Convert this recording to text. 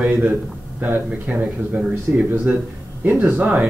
Way that that mechanic has been received is that in design,